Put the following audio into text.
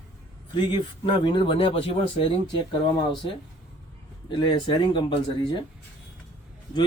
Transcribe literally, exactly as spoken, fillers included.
Free ગિફ્ટના winner બન્યા પછી પણ શેરિંગ ચેક કરવામાં આવશે, એટલે શેરિંગ કમ્પલસરી છે. જોઈ.